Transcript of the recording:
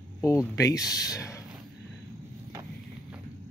Old base.